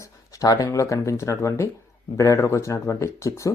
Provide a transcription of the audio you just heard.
స్టార్టింగ్లో కనిపించినటువంటి బ్రేడర్కి వచ్చినటువంటి చిక్స్.